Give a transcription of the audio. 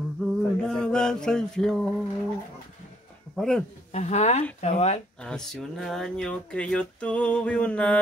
Una decepción. ¿Parece? Ajá, cabal. Hace un año que yo tuve una.